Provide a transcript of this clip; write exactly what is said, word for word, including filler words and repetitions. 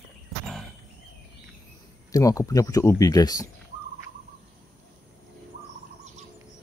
Tengok aku punya pucuk ubi guys.